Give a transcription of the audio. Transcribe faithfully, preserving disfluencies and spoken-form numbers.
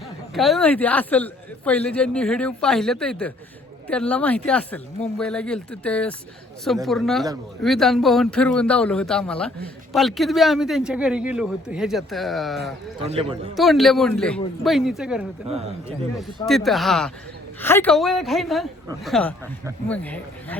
काय माहिती असेल, पहिले ज्यांनी व्हिडिओ पाहिले तर इथं त्यांना माहिती असेल. मुंबईला गेलतो त्यावेळेस संपूर्ण विधान भवन फिरवून दावलं होतं आम्हाला. पालखीत बी आम्ही त्यांच्या घरी गेलो होतो. ह्याच्यात अं, तोंडले बोंडले, बहिणीचं घर होतं ना तिथं. हा, हाय का ओळख आहे ना? हा, मग हे.